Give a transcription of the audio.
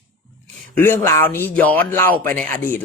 เรื่องราวนี้ย้อนเล่าไปในอดีต